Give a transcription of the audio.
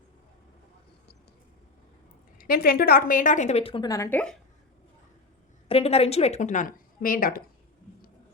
నేను front dot main dot ఎంత పెట్టుకుంటున్నానంటే 2.5 ఇంచులు పెట్టుకుంటున్నాను మెయిన్ డాట్.